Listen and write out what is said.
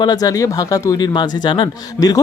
জ্বালিয়ে ভাকা তৈরির মাঝে জানান, দীর্ঘ।